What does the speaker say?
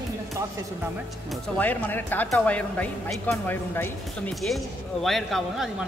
Stock చేసి ఉన్నాము. So wire మన దగ్గర టాటా వైర్ ఉన్నాయి, మైకాన్ వైర్ ఉన్నాయి. సో మీకు ఏం వైర్ కావాలో అది మన.